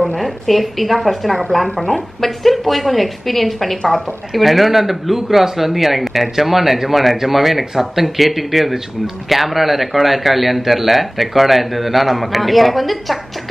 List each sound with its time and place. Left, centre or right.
0.2 s speech: centre